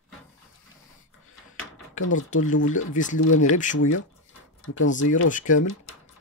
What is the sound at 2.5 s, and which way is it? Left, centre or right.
Speech, left.